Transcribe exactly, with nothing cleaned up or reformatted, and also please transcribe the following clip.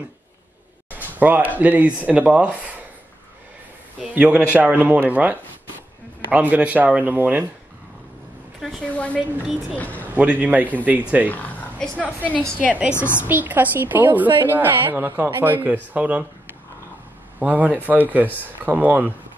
Right, Lily's in the bath. Yeah. You're gonna shower in the morning, right? Mm-hmm. I'm gonna shower in the morning. Can I show you what I made in D T? What did you make in D T? It's not finished yet, but it's a speaker, so you put your Oh, look at that. phone in there. Hang on, I can't and then focus. Hold on. Why won't it focus? Come on.